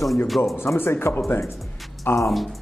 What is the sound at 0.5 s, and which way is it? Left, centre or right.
Speech, left.